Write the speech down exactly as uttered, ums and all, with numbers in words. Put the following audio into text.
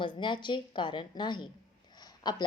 समजण्याचे कारण नाही. आपला.